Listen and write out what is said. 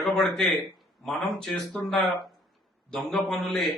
తిరగబడితే మనం చేస్తున్న దొంగ పనులే.